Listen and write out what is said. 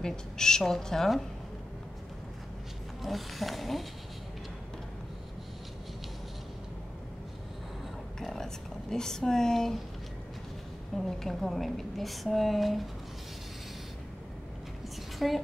Bit shorter. Okay. Okay, let's go this way. And you can go maybe this way. It's